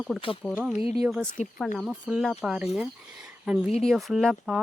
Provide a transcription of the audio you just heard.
கொடுக்க போகிறோம். வீடியோவை ஸ்கிப் பண்ணாமல் ஃபுல்லாக பாருங்கள். அண்ட் வீடியோ ஃபுல்லாக.